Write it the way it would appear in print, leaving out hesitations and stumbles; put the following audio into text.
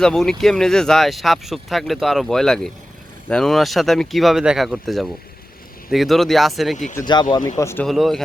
যাবো, উনি কেমনে যে যায়, সাপ সুপ থাকলে তো আরো ভয় লাগে। দেন ওনার সাথে আমি কিভাবে দেখা করতে যাব? দেখি দরদি আছে নাকি, একটু যাবো আমি, কষ্ট হলো।